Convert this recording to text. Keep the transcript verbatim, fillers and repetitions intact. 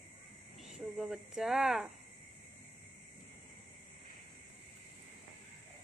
सुगा बच्चा।